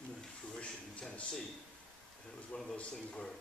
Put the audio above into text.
fruition in Tennessee. And it was one of those things where